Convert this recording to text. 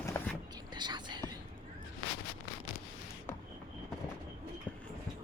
কেকটা সাজায়।